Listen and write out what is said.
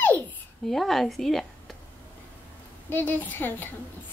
Yeah, I see that. They just have tummies.